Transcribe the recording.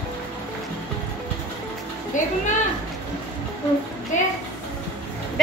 दे।